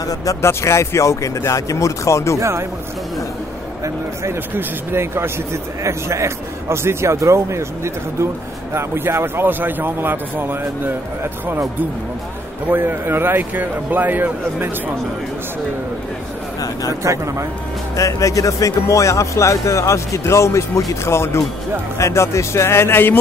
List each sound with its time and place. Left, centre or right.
0.4 s speech: left
3.8 s speech: right
12.7 s a man's voice: right
17.0 s speech: right
17.9 s speech: left